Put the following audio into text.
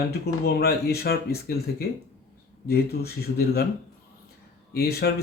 গানটি করব আমরা এ শার্প স্কেল থেকে, যেহেতু শিশুদের গান। এ শার্প।